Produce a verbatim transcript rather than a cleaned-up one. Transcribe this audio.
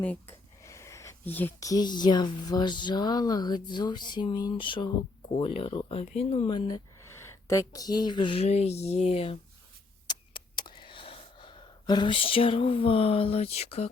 Який я вважала геть зовсім іншого кольору, а він у мене такий вже є. Розчарувалочка.